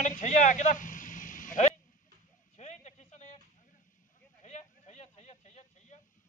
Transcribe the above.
Chaya kita. Chaya, chaya, chaya, chaya, chaya.